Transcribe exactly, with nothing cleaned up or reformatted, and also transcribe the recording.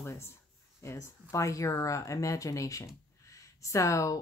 This is by your uh, imagination. So.